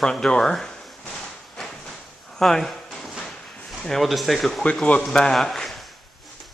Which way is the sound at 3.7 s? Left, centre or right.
Centre.